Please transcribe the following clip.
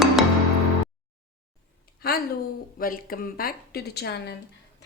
Hello, welcome back to the channel.